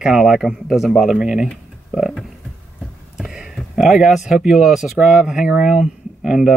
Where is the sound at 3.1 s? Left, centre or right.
Centre.